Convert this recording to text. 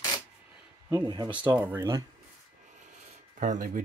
Oh, we have a starter relay. Apparently we